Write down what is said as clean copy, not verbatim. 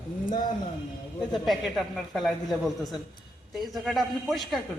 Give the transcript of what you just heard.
না না না, এই যে প্যাকেট আপনার ফেলাই দিলে বলতেছেন, তো এই জায়গাটা আপনি পরিষ্কার করে।